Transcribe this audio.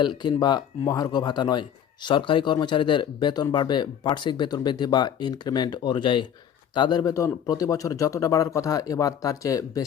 কিংবা মহার্ঘ ভাতা নয়। সরকারি কর্মচারীদের বেতন বাড়বে বার্ষিক বেতন বৃদ্ধি বা ইনক্রিমেন্ট অনুযায়ী। তাদের বেতন প্রতি বছর যতটা বাড়ার কথা, এবার তার চেয়ে বেশি।